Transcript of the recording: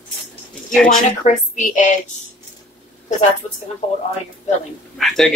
You want a crispy edge because that's what's going to hold all your filling. I think.